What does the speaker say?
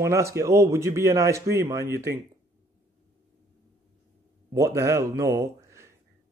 Asks you, oh, would you be an ice creamer? And you think, what the hell? No.